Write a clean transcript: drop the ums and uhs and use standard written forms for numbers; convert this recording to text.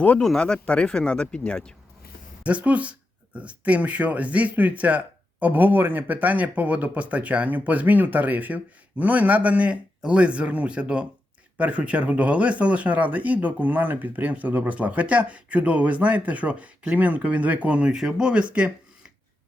Воду надо, тарифи треба підняти. В зв'язку з тим, що здійснюється обговорення питання по водопостачанню, по зміну тарифів, мною наданий лист звернувся в першу чергу до голови селищної ради і до комунального підприємства «Доброслав». Хоча чудово ви знаєте, що Клименко, він виконуючий обов'язки.